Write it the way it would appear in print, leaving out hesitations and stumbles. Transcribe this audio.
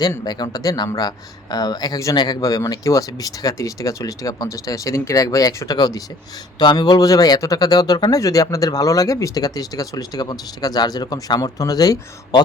দেন বা অ্যাকাউন্টটা দেন, আমরা এক একজন এক একভাবে, মানে কেউ আছে 20 টাকা, 30 টাকা, 40 টাকা, 50 টাকা, সেদিনকে এক ভাই 100 টাকাও দিছে। তো আমি বলবো যে ভাই এত টাকা দেওয়ার দরকার নেই, যদি আপনাদের ভালো লাগে 20 টাকা, 30 টাকা, 40 টাকা, 50 টাকা, যার যেরকম সামর্থ্য অনুযায়ী।